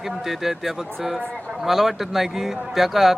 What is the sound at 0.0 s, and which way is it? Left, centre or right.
A man's voice, centre.